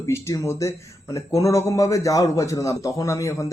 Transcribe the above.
বৃষ্টির মধ্যে মানে কোনো রকম ভাবে যাওয়ার উপায় ছিল না। তখন আমি ওখান।